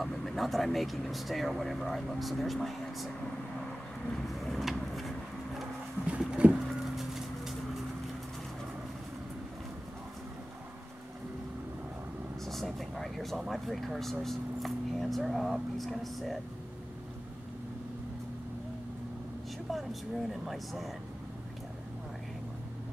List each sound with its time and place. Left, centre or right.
0.0 s speech: centre
4.1 s vehicle: centre
6.0 s a sound: right
6.5 s a sound: centre
12.4 s vehicle: centre
13.5 s speech: centre
19.7 s speech: centre